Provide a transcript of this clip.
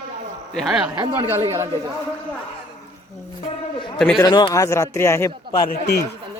ते हाय तोंड घाले गेला त्याच्या. तर मित्रांनो, आज रात्री आहे पार्टी.